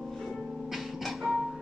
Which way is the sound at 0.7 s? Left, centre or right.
Centre.